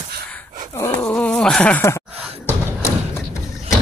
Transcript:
Oh.